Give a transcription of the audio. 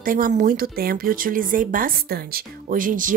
Tenho há muito tempo e utilizei bastante. Hoje em dia